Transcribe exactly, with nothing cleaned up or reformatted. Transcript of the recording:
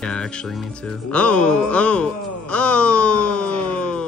Yeah, actually, me too. Oh, oh, oh!